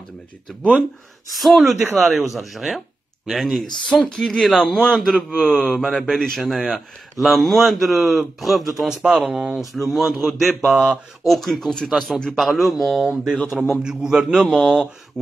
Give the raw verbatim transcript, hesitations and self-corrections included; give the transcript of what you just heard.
Abdelmadjid Tebboune, sans le déclarer aux Algériens, يعني sans qu'il y ait la moindre ما باليش انايا la moindre preuve de transparence, le moindre débat, aucune consultation du Parlement, des autres membres du gouvernement.